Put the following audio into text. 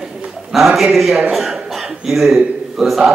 நமக்கே தெரியாது. இது ஒரு.